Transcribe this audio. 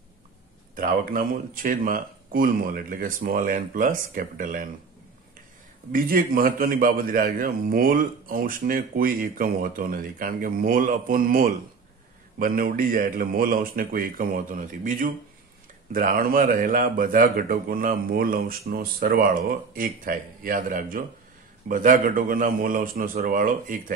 દ્રાવકના mall છેદમાં કુલ mall, એટલે કે small n plus capital N. બીજી એક મહત્વની બાબત રાખજો, મોલ અંશને કોઈ એકમ હોતો નથી, કારણ કે mall upon mall બંને ઉડી જાય એટલે મોલ અંશને કોઈ એકમ હોતો નથી. બીજું, દ્રાવણમાં રહેલા બધા ઘટકોના મોલ અંશનો સરવાળો એક થાય. યાદ રાખજો, બધા ઘટકોના મોલ અંશનો સરવાળો એક થાય.